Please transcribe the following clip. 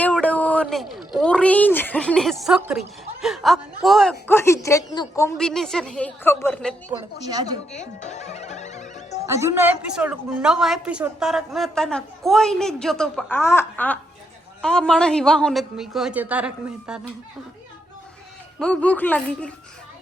એવડો ને ઓરેન્જ ને સકરી, આ કોઈ કોઈ જાતનું કોમ્બિનેશન એ ખબર નથી પડતી. આજે આ જૂના એપિસોડ, નવા એપિસોડ તારક મહેતાના કોઈ નહીં જ જોતો, પણ આ માણસ વાહો નથી મૂક્યો છે તારક મહેતાનો. બહુ ભૂખ લાગી.